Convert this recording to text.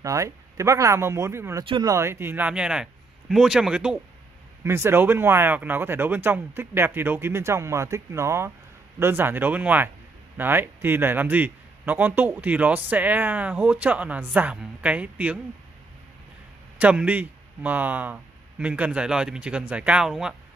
Đấy, thì bác làm mà muốn bị mà nó chuyên lời ấy, thì làm như này này, mua cho một cái tụ, mình sẽ đấu bên ngoài hoặc là có thể đấu bên trong, thích đẹp thì đấu kín bên trong, mà thích nó đơn giản thì đấu bên ngoài. Đấy, thì để làm gì? Nó con tụ thì nó sẽ hỗ trợ là giảm cái tiếng trầm đi, mà mình cần giải lời thì mình chỉ cần giải cao, đúng không ạ?